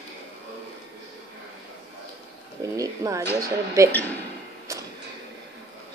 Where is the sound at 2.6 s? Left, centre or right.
Centre.